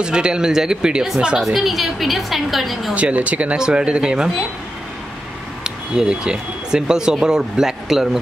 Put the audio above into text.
Detail मिल जाएगी PDF में सारे। के नीचे पीडीएफ सेंड कर देंगे। चलिए ठीक है, नेक्स्ट वैरायटी दिखाइए मैम। ये देखिए सिंपल सोबर और ब्लैक कलर में।